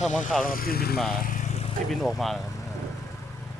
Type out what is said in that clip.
ถ้ำค้างคาวนะครับที่บินมาที่บินออกมานะครับ